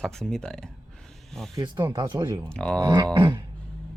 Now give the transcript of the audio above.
삭습니다. 예. 아, 피스톤 다 줘, 지금. 아.